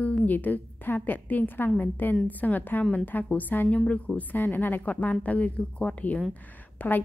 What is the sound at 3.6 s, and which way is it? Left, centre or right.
A woman's voice, left.